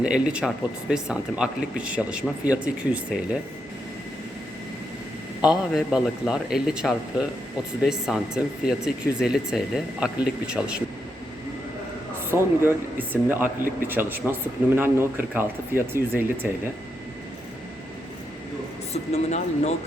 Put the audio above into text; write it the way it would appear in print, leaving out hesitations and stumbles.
50 x 35 santim akrilik bir çalışma, fiyatı 200 TL. A ve balıklar 50 x 35 santim, fiyatı 250 TL, akrilik bir çalışma. Son Göl isimli akrilik bir çalışma, Subliminal No 46, fiyatı 150 TL. Subliminal No.